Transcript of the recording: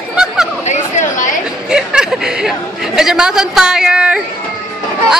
Are you still alive? Is your mouth on fire?